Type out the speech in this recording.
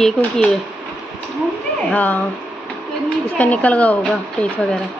ये क्यों किए? हाँ, इसका निकल गया होगा टेप वगैरह।